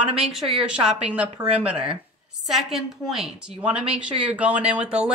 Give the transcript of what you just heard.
Want to make sure you're shopping the perimeter. Second point, you want to make sure you're going in with a